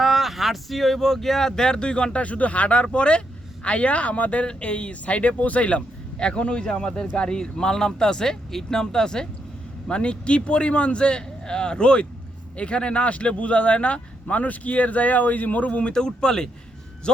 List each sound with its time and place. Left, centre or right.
0.0 s speech: centre; by 15.9 s left
15.9 s speech: centre